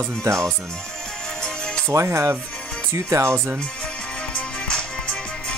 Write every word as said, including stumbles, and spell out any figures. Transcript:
Thousand. So I have two thousand.